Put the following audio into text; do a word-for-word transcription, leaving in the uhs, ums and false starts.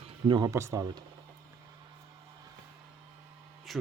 В нього поставити.